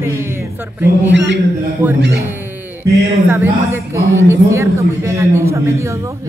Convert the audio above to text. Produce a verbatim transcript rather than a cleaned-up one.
Sorprendida porque sabemos de que es cierto, muy bien han dicho, han venido dos.